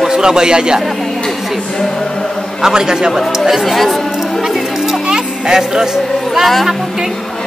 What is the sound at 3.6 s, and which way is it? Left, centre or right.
Speech, centre.